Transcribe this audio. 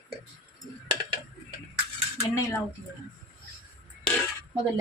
எண்ணெயெல்லாம் ஊற்றிக்கோங்க. முதல்ல.